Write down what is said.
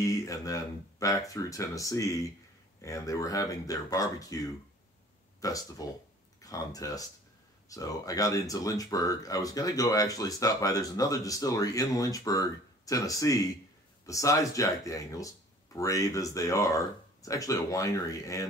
And then back through Tennessee, and they were having their barbecue festival contest. So I got into Lynchburg. I was going to go actually stop by. There's another distillery in Lynchburg, Tennessee, besides Jack Daniel's, brave as they are. It's actually a winery and